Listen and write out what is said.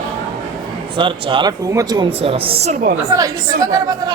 Sir చాలా too much ఉంది sir, అస్సలు బాగాలేదు.